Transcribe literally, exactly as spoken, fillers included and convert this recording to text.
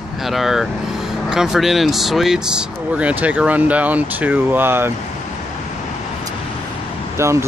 At our Comfort Inn and Suites. We're gonna take a run down to uh, down to